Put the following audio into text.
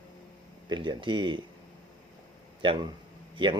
เป็นเหรียญที่ ยังเอียง